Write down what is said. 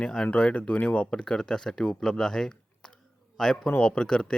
Android दोन्ही वापरकर्त्यासाठी उपलब्ध आहे. आयफोन वापरकर्ते.